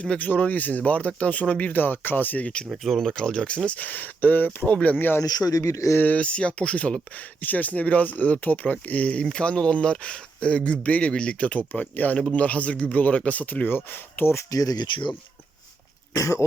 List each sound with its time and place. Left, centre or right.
0.0 s speech: left
2.7 s speech: centre
3.7 s speech: left
5.2 s speech: left
6.0 s speech: left
14.5 s speech: left
16.1 s speech: left